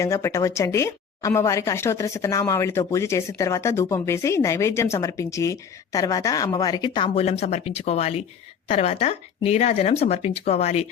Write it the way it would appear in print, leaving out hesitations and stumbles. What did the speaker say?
విధంగా పెట్టవచ్చండి. అమ్మవారికి అష్టోత్తర శతనామావళితో పూజ చేసిన తర్వాత ధూపం వేసి నైవేద్యం సమర్పించి తర్వాత అమ్మవారికి తాంబూలం సమర్పించుకోవాలి. తర్వాత నీరాజనం సమర్పించుకోవాలి.